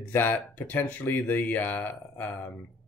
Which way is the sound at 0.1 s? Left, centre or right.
Left.